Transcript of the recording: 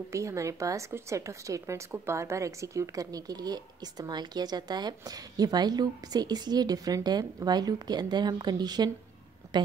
भी हमारे पास कुछ set of statements को बार बार एग्जीक्यूट करने के लिए इस्तेमाल किया जाता है। ये वाइल लूप से इसलिए डिफरेंट है, वाइल लूप के अंदर हम कंडीशन।